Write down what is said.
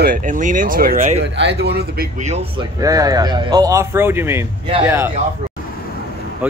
It and lean into it, right? Good. I had the one with the big wheels, like yeah. Oh, off-road, you mean? Yeah, the off-road.